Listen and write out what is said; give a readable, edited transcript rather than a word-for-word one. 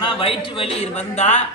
வயிற்று வலி வந்தா.